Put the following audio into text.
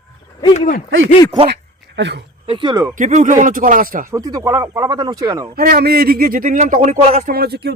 এই ইমান, এই এই কলা, এই দেখো, এই কি হলো? কেঁপে উঠলো মনে হচ্ছে কলা গাছটা। সত্যি তো কলা পাতা নড়ছে কেন? আরে আমি এই দিক দিয়ে যেতে নিলাম, তখনই কলা গাছটা মনে হচ্ছে কেউ।